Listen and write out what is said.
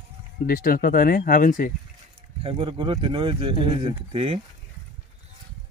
Distance কত আনি? Half inch. একবার গুরুত্ব ওই যে এই যে।